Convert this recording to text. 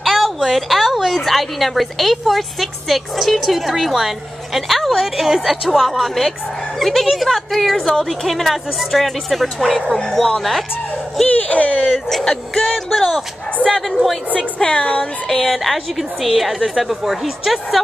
Elwood. Elwood's ID number is 84662231, and Elwood is a Chihuahua mix. We think he's about 3 years old. He came in as a stray on December 20th from Walnut. He is a good little 7.6 pounds, and as you can see, as I said before, he's just so